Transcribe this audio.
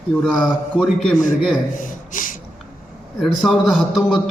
ಇವರ ಕೋರಿಕೆ ಮೇರೆಗೆ 2019.